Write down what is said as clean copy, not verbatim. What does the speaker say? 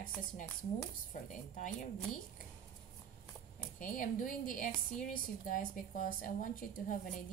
Ex's next moves for the entire week. Okay, I'm doing the Ex series, you guys, because I want you to have an idea.